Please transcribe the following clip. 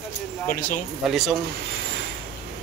Balisong. Balisong.